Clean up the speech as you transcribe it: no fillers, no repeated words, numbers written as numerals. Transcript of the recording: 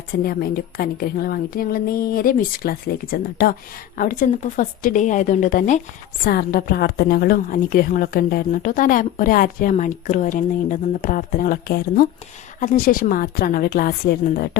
അച്ഛന്റെ അമ്മേന്റെ ഒക്കെ അനുഗ്രഹങ്ങൾ വാങ്ങിയിട്ട് ഞങ്ങൾ നേരെ മ്യൂസിക് ക്ലാസ്സിലേക്ക് ചെന്നു കേട്ടോ. അവിടെ ചെന്നപ്പോൾ ഫസ്റ്റ് ഡേ ആയതുകൊണ്ട് തന്നെ സാറിന്റെ പ്രാർത്ഥനകളും അനുഗ്രഹങ്ങളൊക്കെ ഉണ്ടായിരുന്നു കേട്ടോ. തന്നെ ഒരു അര മണിക്കൂർ വരെ നീണ്ടു നിന്ന പ്രാർത്ഥനകളൊക്കെ ആയിരുന്നു. അതിനുശേഷം മാത്രമാണ് അവർ ക്ലാസ്സിലിരുന്നത് കേട്ടോ.